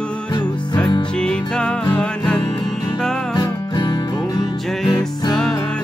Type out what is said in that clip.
Guru Sachidananda, Om Jai.